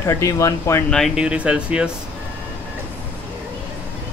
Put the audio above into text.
31.9 degree Celsius.